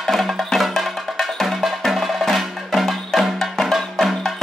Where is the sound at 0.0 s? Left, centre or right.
Centre.